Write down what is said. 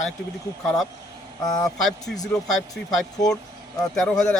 Connectivity খুব খারাপ। 5305354 13,000।